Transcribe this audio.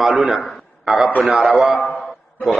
مالونه هغه په ناروا. په.